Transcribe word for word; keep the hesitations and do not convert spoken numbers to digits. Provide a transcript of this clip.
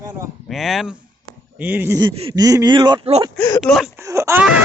แมน นี่นี่นี่นี่รถรถรถอ้า